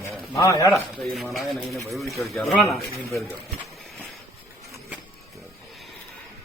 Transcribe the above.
మా ఏడా? అంటే ఈయన మా నాయన, ఈయన బైబిల్ ఇక్కడ ఈయన పేరు.